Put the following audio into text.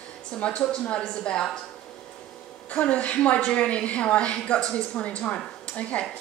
So my talk tonight is about kind of my journey and how I got to this point in time. Okay.